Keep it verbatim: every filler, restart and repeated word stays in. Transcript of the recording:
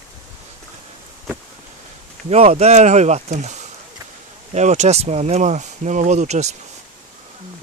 Ja, där har vi vatten. Evo česma, nema, nema vodu u česmu.